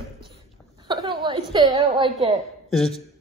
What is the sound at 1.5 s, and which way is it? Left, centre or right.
Speech, centre.